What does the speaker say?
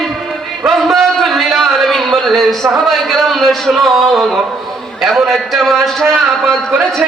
রহমাতুল লিল আলামিন বললেন, সাহাবায়ে কেরামরা শোনো, এমন একটা মাস ছায়াপাত করেছে।